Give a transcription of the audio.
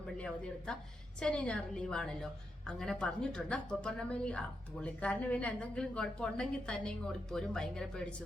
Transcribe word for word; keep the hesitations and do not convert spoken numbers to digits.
വെള്ളി അവധി എടുത്താൽ ശനി ഞായർ ലീവാണല്ലോ, അങ്ങനെ പറഞ്ഞിട്ടുണ്ട്. അപ്പൊ പറഞ്ഞ പുള്ളിക്കാരന് പിന്നെ എന്തെങ്കിലും കുഴപ്പമുണ്ടെങ്കിൽ തന്നെ ഇങ്ങോട്ട് പോരും. ഭയങ്കര പേടിച്ചു.